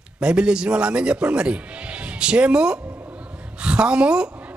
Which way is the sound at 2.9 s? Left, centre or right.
Right.